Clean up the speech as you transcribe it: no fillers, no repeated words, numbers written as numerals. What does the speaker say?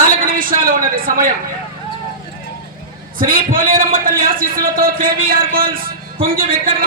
4 నిమిషాలు ఉన్నది సమయం. శ్రీ పోలేరమ్మ తల్లి ఆశీస్సులతో కేవీఆర్ బుల్స్ కుంగి వెంకట.